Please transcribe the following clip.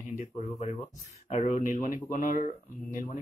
হিন্দীত পঢ়িব পাৰিব। আৰু নীলমণি ফুকনৰ।